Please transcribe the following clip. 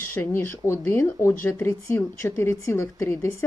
Ніж 1, отже, 4,3.